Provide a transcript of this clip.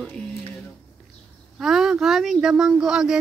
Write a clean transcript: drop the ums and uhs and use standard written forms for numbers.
Ah, coming the mango again.